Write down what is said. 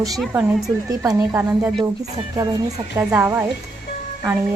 मावशी पण आहे, चुलती पण आहे, कारण त्या दोघी सख्या बहिणी सख्या जावा आहेत. आणि.